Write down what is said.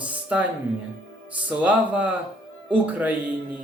Останнє. Слава Україні!